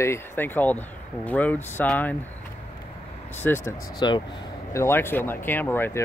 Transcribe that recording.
A thing called road sign assistance. So it'll actually, on that camera right there,